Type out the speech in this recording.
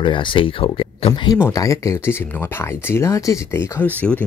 慮下 Seiko 嘅。咁希望大家繼續支持唔同嘅牌子啦，支持地區小店。